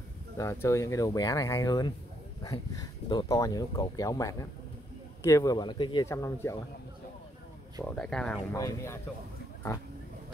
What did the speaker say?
Giờ chơi những cái đồ bé này hay hơn. Đấy, đồ to nhiều lúc cầu kéo mệt lắm. Kia vừa bảo là cây kia 150 triệu à? Của đại ca nào màu hả?